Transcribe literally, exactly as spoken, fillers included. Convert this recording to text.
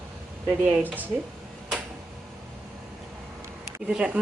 Ready ஆயிடுச்சு. இது.